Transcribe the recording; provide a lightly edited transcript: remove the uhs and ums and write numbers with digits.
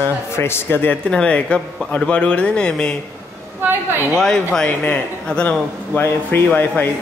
Fresh ගතියක් තියෙන. හැබැයි එක අඩුපාඩුවකට දෙන්නේ මේ Wi-Fi නෑ. Wi-Fi නෑ. අතන ෆ්‍රී Wi-Fi.